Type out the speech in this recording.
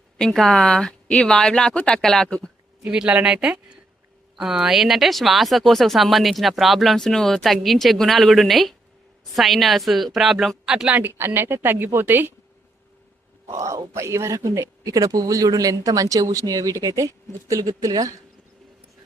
ఇంకా ఈ వావిలాకు, తక్కలాకు వీటిలోనైతే ఏంటంటే శ్వాసకోశకు సంబంధించిన ప్రాబ్లమ్స్ను తగ్గించే గుణాలు కూడా ఉన్నాయి. సైనస్ ప్రాబ్లం అట్లాంటి అన్నీ అయితే తగ్గిపోతాయి. పై వరకు ఉన్నాయి. ఇక్కడ పువ్వులు చూడండి ఎంత మంచిగా పూసినాయో వీటికైతే గుత్తులు గుత్తులుగా.